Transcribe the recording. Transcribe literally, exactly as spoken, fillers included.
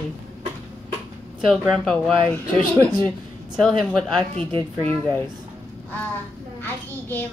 Tell Grandpa why church was. Tell him what Aki did for you guys. Uh, Aki gave.